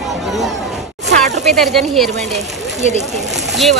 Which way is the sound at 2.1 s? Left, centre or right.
Right.